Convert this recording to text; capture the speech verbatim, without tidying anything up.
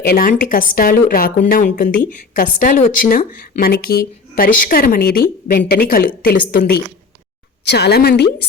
ఎలాంటి కష్టాలు రాకుండా ఉంటుంది. కష్టాలు వచ్చినా మనకి పరిష్కారం అనేది వెంటనే కలు తెలుస్తుంది. చాలామంది.